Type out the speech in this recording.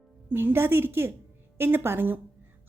മിണ്ടാതിരിക്ക് എന്ന് പറഞ്ഞു.